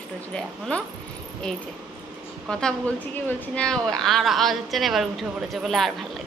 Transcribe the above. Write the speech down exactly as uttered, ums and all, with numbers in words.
হয়েছিল, এখনও এই যে কথা বলছি কি বলছি না, ও আর আওয়াজ হচ্ছে না, এবার উঠে পড়েছে বলে আর ভালো লাগে।